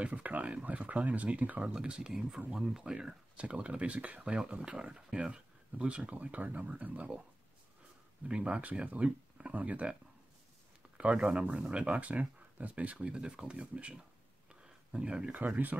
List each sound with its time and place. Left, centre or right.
0.0 s speech: right
8.3 s speech: right
11.0 s speech: right
14.5 s a sound: right
15.3 s speech: right